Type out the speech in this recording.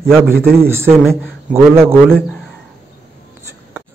या भीतरी हिस्से में गोले गोले।